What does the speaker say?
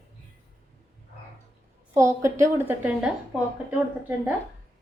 Pocket കൊടുത്തിട്ടുണ്ട്.